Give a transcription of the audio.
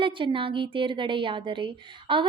ಚೆನ್ನಾಗಿ ತೇರ್ಗಡೆಯಾದರೆ.